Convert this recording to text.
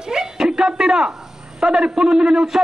শিক্ষার্থীরা তাদের পুনর্মিলনী উৎসব।